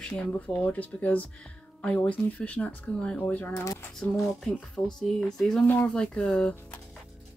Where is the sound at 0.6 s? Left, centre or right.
Left.